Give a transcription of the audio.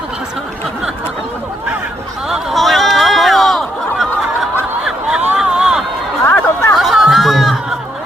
아, 덥다. 네.